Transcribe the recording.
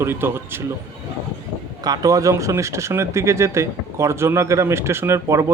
হচ্ছিল। কাটোয়া জংশন স্টেশনের দিকে যেতে করজনা গ্রাম স্টেশনের পরবর্তী।